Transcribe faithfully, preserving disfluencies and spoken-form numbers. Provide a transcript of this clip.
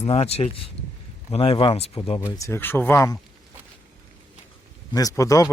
Значить, вона і вам сподобається. Якщо вам не сподобається,